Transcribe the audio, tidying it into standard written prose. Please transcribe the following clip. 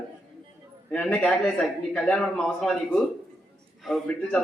నేను అన్నీ కేకలేసా, నీ కళ్యాణ మండపం అవసరమా నీకు? బిడ్డలు.